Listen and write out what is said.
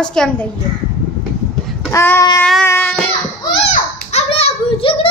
કેમ થઈ ગયો? આપણે.